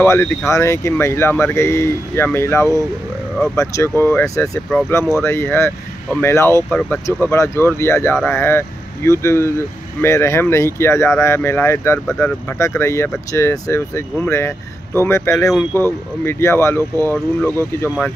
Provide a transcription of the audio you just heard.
वाले दिखा रहे हैं कि महिला मर गई या महिलाओं बच्चे को ऐसे ऐसे प्रॉब्लम हो रही है और महिलाओं पर बच्चों पर बड़ा जोर दिया जा रहा है, युद्ध में रहम नहीं किया जा रहा है, महिलाएं दर बदर भटक रही है, बच्चे ऐसे वैसे घूम रहे हैं। तो मैं पहले उनको मीडिया वालों को और उन लोगों की जो।